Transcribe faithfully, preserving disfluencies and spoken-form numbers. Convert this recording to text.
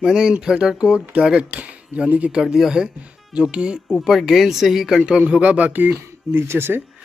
मैंने इन फ़िल्टर को डायरेक्ट यानी कि कर दिया है, जो कि ऊपर गेन से ही कंट्रोल होगा, बाकी नीचे से।